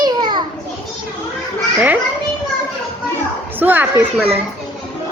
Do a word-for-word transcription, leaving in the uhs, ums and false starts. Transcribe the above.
હે, શું આપીશ મને?